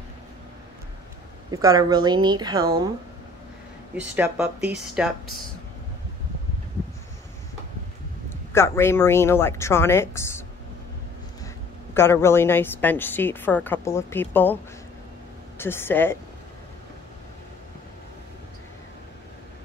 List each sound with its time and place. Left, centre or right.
1.5 s a woman's voice: centre
3.9 s speech: centre
8.3 s a woman's voice: centre
11.4 s a woman's voice: centre